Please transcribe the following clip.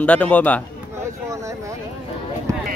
ដិតបងប្អូនបាទ។